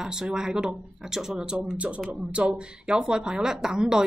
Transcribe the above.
水位喺嗰度，着數就做，唔着數就唔做。有貨嘅朋友咧，等待。